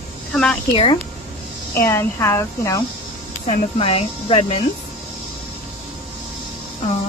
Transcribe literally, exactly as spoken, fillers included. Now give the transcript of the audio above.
Come out here and have, you know, some of my Redmonds. Um,